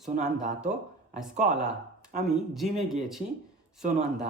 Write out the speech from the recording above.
Sono andato a scuola. আমি জিমে গিয়েছি। Sono andato.